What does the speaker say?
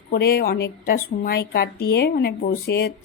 করে অনেকটা সময় কাটিয়ে মানে বসে।